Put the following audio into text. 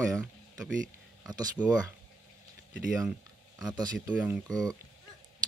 Ya, tapi atas bawah. Jadi yang atas itu yang ke.